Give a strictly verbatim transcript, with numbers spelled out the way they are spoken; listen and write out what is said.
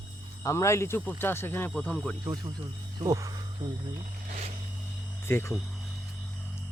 আমরাই লিচু চাষ এখানে প্রথম করি। ওহ, দেখুন।